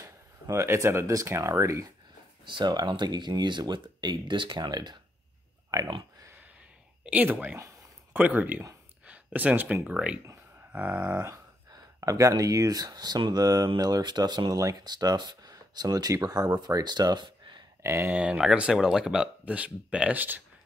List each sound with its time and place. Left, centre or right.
0.0 s speech: right
2.6 s speech: right
5.7 s pig: right
7.1 s speech: right
9.0 s a sound: right
10.7 s speech: right
12.0 s speech: right
17.8 s speech: right
18.1 s speech: centre